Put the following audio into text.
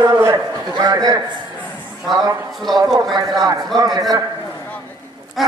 Gay the. Sa, swlou tu mei the la, swlou ni the.